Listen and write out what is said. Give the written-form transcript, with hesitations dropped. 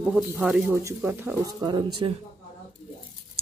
बहुत भारी हो चुका था उस कारण से।